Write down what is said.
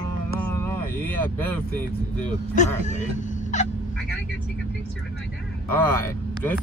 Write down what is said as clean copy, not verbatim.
No, no, no. You got better things to do, apparently. I got to go take a picture with my dad. All right. Just